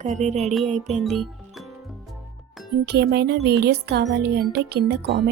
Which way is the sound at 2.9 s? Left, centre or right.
Right.